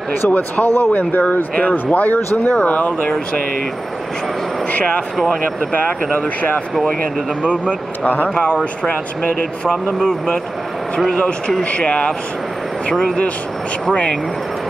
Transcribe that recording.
So it's hollow and there's wires in there? Well, there's a shaft going up the back, another shaft going into the movement. The power is transmitted from the movement through those two shafts, through this spring,